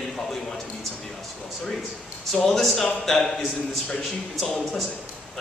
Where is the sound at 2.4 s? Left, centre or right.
Centre.